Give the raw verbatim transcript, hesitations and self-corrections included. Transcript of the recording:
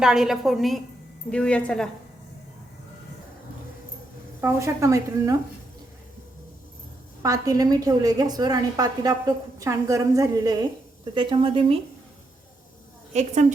डाळीला फोडणी देऊया. चला, पाहू शकता मैत्रिणींनो, पातेलं मी ठेवलं आहे गॅसवर आणि पातेलं आपलं खूप छान गरम झालेलं आहे. तर त्याच्यामध्ये मी एक चमचा.